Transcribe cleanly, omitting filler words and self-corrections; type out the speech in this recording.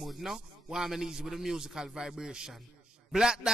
No? Warm and easy with a musical vibration. Black.